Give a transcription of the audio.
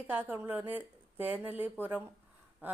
శ్రీకాకుళంలోని తేనెలీపురం.